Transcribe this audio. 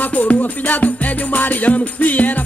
Coroa, filha do velho Mariano, e era.